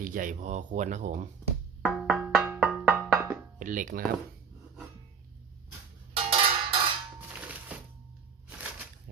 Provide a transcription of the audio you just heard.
ใหญ่พอควรนะครับผม เป็นเหล็กนะครับ